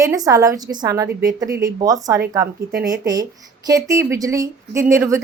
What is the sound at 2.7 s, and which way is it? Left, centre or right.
Speech, right.